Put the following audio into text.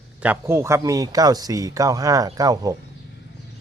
จับคู่ครับมี 94 95 96